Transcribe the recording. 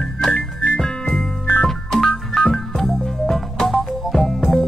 (no speech)